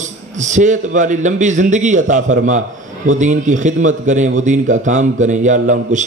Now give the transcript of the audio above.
सेहत वाली लंबी ज़िंदगी अता फरमा। वो दीन की खिदमत करें, वो दीन का काम करें। या अल्लाह उनको।